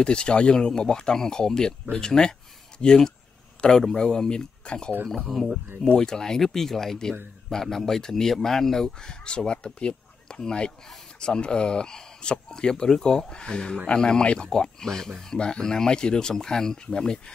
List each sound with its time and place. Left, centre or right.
0.0 s speech: centre
15.3 s speech: centre